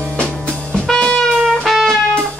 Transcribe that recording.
(no speech)